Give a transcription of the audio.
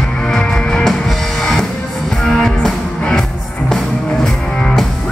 This night is the last.